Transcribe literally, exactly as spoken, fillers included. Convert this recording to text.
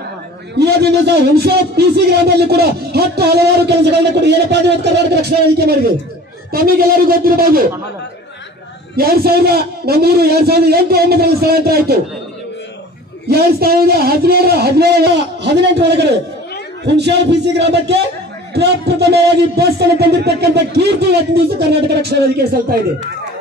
ಇವತ್ತಿನ ದಿವಸ ಹುಣಸೆ ಪಿ ಸಿ ಗ್ರಾಮದಲ್ಲಿ ಕೂಡ ಹತ್ತು ಹಲವಾರು ಕೆಲಸಗಳನ್ನ ಕೂಡ ಏನಪ್ಪಾ ಅಂದ್ರೆ ಇವತ್ತು ಕರ್ನಾಟಕ ರಕ್ಷಣಾ ವೇದಿಕೆ ಮಾಡಿದೆ. ತಮಗೆಲ್ಲರಿಗೂ ಗೊತ್ತಿರಬಹುದು, ಎರಡ್ ಸಾವಿರದ ನಮ್ಮೂರು ಎರಡ್ ಸಾವಿರದ ಎಂಟು ಒಂಬತ್ತರಲ್ಲಿ ಸ್ಥಳಾಂತರ ಆಯಿತು. ಎರಡ್ ಸಾವಿರದ ಹದಿನೇಳು ಹದಿನೇಳು ಹದಿನೆಂಟರೊಳಗಡೆ ಹುಣಸಾಳ ಪಿ ಸಿ ಗ್ರಾಮಕ್ಕೆ ಪ್ರಪ್ರಥಮವಾಗಿ ಬಸ್ ಅನ್ನು ತಂದಿರತಕ್ಕಂಥ ಕೀರ್ತಿ ಇವತ್ತಿನ ದಿವಸ ಕರ್ನಾಟಕ ರಕ್ಷಣಾ ವೇದಿಕೆ ಸಲ್ತಾ ಇದೆ.